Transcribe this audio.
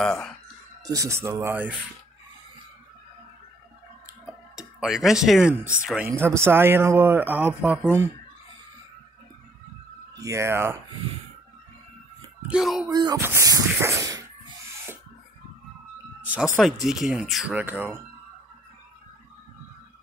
This is the life. Are you guys hearing screams outside in our prop room? Yeah. Get over here. Sounds like DK and Trico.